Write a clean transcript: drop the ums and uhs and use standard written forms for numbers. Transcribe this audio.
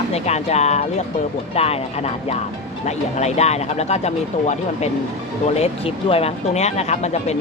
ในการจะเลือกเบอร์บดได้นะขนาดหยาบละเอียดอะไรได้นะครับ แล้วก็จะมีตัวที่มันเป็นตัว red clip ด้วยมั้งตรงเนี้ยนะครับมันจะเป็น